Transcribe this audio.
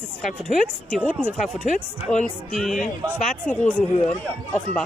Das ist Frankfurt Höchst, die Roten sind Frankfurt Höchst und die schwarzen Rosenhöhe, Offenbach.